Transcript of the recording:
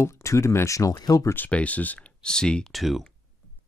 Two-dimensional Hilbert spaces C2.